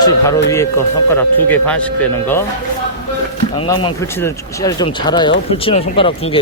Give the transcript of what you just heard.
바로 위에 거 손가락 2개 반씩 되는 거. 안강망 풀치는 씨알이 좀 자라요. 풀치는 손가락 2개.